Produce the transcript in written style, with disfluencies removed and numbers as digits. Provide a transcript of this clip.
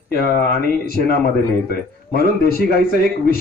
आणि शेणामध्ये मिळतोय. म्हणून देशी गाईचं एक.